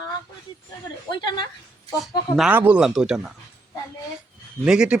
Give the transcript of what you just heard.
করে চিৎকার করে, ওইটা না? পক পক। না বললাম তো ওইটা না। তাহলে নেগেটিভ।